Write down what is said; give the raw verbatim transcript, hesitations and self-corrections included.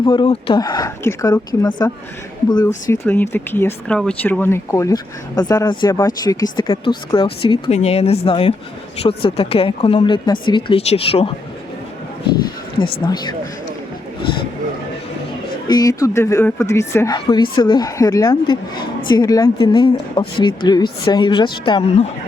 Ворота кілька років назад були освітлені в такий яскраво червоний колір. А зараз я бачу якесь таке тускле освітлення, я не знаю, що це таке, економлять на світлі чи що. Не знаю. І тут, де, подивіться, повісили гірлянди. Ці гірлянди не освітлюються і вже ж темно.